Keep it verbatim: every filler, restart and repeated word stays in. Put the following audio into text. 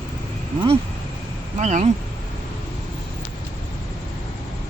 หืม มาหยัง